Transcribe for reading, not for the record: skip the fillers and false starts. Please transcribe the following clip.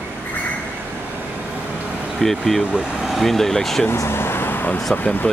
PAP would win the elections on September